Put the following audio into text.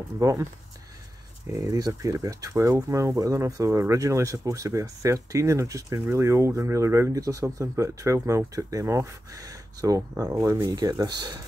And bottom. These appear to be a 12mm, but I don't know if they were originally supposed to be a 13 and have just been really old and really rounded or something, but 12mm took them off, so that will allow me to get this.